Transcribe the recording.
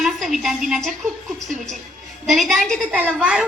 संविधान दिनाच्या खूप खूप शुभेच्छा. दलितांची तर तलवार.